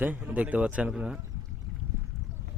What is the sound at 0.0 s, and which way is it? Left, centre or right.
Speech, right.